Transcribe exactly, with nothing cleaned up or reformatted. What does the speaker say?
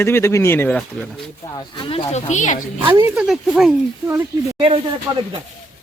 দিবি, দেখবি নিয়ে নেবে রাত্রিবেলা। আমার চোখেই আসেনি। আমি তো দেখতে পাইনি, তোমার কি। বের হইতে দেখ, দেখ।